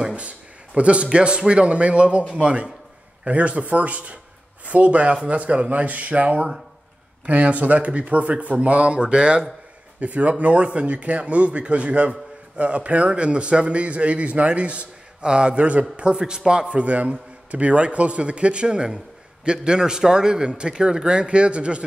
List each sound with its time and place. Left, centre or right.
0.7 s a man's voice: right
2.2 s a man's voice: centre
3.3 s speech: right
9.9 s a man's voice: right